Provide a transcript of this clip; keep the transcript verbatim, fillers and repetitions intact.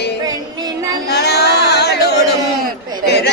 பெண்ணினலாளோடும்.